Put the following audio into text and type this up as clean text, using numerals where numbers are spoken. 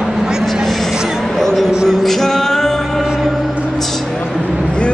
Well, it will come to you.